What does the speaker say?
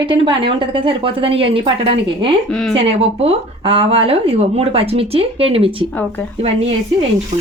పెట్టిన బాగానే ఉంటది కదా, సరిపోతుందని ఇవన్నీ పట్టడానికి. శనగపప్పు, ఆవాలు, ఇదిగో 3 పచ్చిమిర్చి, ఎండుమిర్చి, ఇవన్నీ వేసి వేయించుకుంటాం.